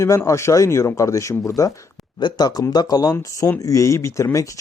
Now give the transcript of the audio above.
Ben aşağı iniyorum kardeşim burada. Ve takımda kalan son üyeyi bitirmek için.